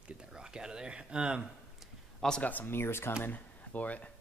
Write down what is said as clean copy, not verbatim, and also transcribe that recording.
Get that rock out of there. Also got some mirrors coming for it.